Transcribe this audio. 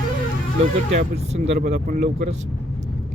लवकर त्या संदर्भात आपण लवकरच.